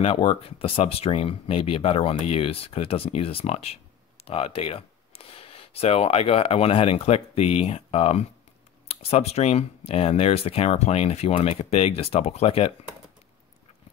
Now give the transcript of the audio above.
Network, the substream may be a better one to use because it doesn't use as much data. So I went ahead and clicked the substream, and there's the camera plane. If you want to make it big, just double click it.